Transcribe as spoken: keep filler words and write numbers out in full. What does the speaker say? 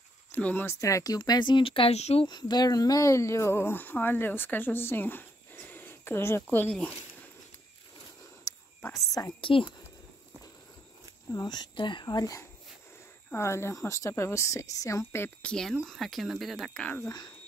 Vou mostrar aqui o pezinho de caju vermelho. Olha os cajuzinhos que eu já colhi. Passar aqui. Mostrar, olha. Olha, mostrar pra vocês. É um pé pequeno aqui na beira da casa.